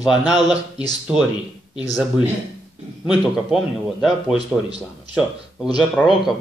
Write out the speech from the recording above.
В анналах истории их забыли. Мы только помним, вот, да, по истории ислама. Все, лжепророков.